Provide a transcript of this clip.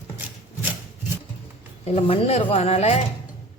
இதில் மண் இருக்கும், அதனால்.